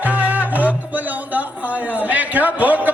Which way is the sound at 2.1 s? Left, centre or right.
Right.